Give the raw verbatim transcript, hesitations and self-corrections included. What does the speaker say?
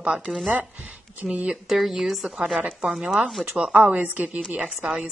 About doing that. You can either use the quadratic formula, which will always give you the x values.